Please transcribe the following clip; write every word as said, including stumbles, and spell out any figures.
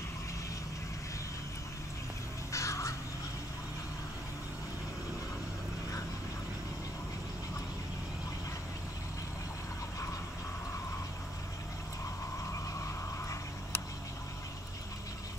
(no speech)